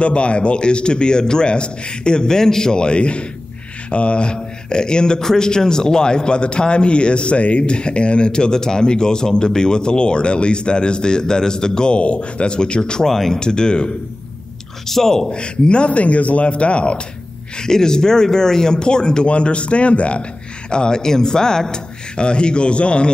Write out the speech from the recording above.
The Bible is to be addressed eventually in the Christian's life by the time he is saved and until the time he goes home to be with the Lord. At least that is the goal. That's what you're trying to do. So nothing is left out. It is very, very important to understand that. In fact, he goes on.